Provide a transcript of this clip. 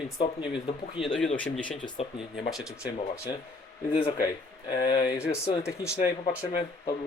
Stopni, więc dopóki nie dojdzie do 80 stopni, nie ma się czym przejmować, nie? Więc jest ok. Jeżeli od strony technicznej popatrzymy, to był